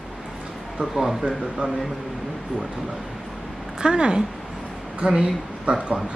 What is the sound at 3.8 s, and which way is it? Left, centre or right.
Speech, right.